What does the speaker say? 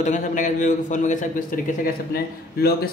तो गाइस अपने वीवो के फ़ोन में गाइस आप किस तरीके से गाइस अपने लॉक।